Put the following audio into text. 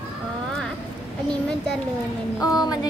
อ๋อ อันนี้มันจะเลยมัน เออมันจะ